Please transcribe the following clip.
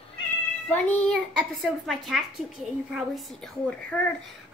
Funny episode with my cat, Cute Kitten. You probably heard.